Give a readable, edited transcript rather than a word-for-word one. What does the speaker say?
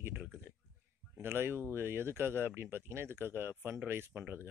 இருக்குது. இந்த லைவ் எதுக்காக அப்படின்னு பார்த்தீங்கன்னா, இதுக்காக ஃபண்ட் ரைஸ் பண்ணுறதுக்காக.